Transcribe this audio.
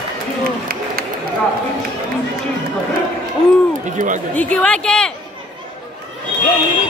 Ikiwake. Ikiwake.